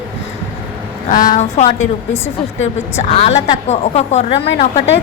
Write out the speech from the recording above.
40 rupees, 50 rupees, చాలా తక్కువ. ఒక కొర్రమైన ఒకటే.